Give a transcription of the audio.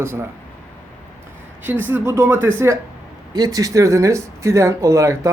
Şimdi siz bu domatesi yetiştirdiniz fidan olarak.